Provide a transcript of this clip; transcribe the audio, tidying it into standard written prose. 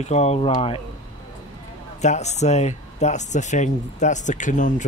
All right. That's the thing. That's the conundrum.